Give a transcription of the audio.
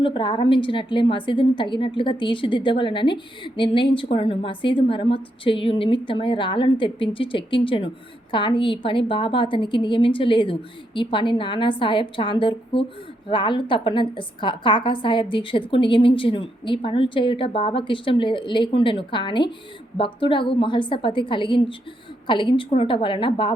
ప్రారంభించినట్లే మసీదును తగినట్లుగా తీర్చిదిద్దవలెనని నిర్ణయించుకొనెను. మసీదు మరమ్మతు చేయు నిమిత్తమై రాళ్లను తెప్పించి చెక్కించెను. కాని ఈ పని బాబా అతనికి నియమించలేదు. ఈ పని నానాసాహెబ్ చాందోర్కర్కు, రాళ్ల తపన కాకాసాహెబ్ దీక్షిత్కు నియమించెను. ఈ పనులు చేయుట బాబా కిష్టము లేకుండెను. కాని భక్తుడగు మహల్సాపతి కలిగించుకొనుట వలన.